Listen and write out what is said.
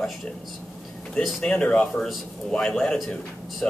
Questions. This standard offers wide latitude. So.